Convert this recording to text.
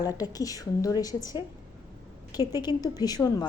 কালারটা কি সুন্দর এসেছে, খেতে কিন্তু ভীষণ মজা।